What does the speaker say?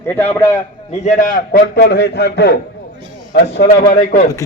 এটা আমরা নিজেরা কন্ট্রোল হয়ে থাকবো। আসসালামু আলাইকুম।